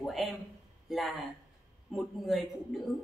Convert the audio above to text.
Của em là một người phụ nữ.